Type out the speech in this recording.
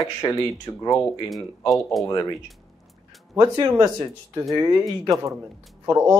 Actually to grow in all over the region. What's your message to the UAE government for all